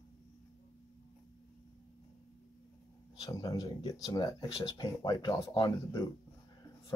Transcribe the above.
Sometimes I can get some of that excess paint wiped off onto the boot.